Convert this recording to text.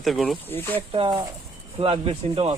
গরু? এটা একটা ফ্লেকভির সিমটম।